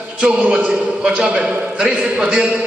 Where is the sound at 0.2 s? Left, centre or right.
Right.